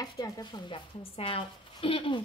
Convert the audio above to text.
Cho cái phần gập thân sau.